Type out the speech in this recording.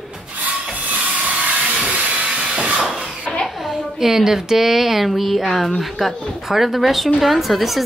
End of day, and we got part of the restroom done. So this is